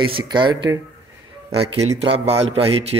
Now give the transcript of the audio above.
Esse cárter, aquele trabalho para retirar.